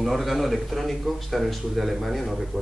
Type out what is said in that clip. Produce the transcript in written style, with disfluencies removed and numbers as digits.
Un órgano electrónico, está en el sur de Alemania, no recuerdo.